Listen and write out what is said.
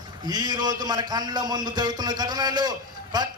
ఈ రోజు మన కళ్ళ ముందు జరుగుతున్న ఘటనలు.